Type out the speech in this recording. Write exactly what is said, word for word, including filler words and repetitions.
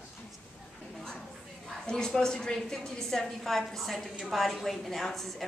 And you're supposed to drink fifty to seventy-five percent of your body weight in ounces.